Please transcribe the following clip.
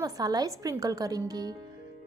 मसाला sprinkle करेंगे।